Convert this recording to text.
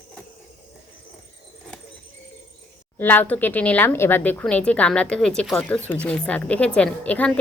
লাউ তো কেটে নিলাম। এবার দেখুন এই যে গামলাতে হয়েছে কত সুজনি শাক, দেখেছেন? এখান।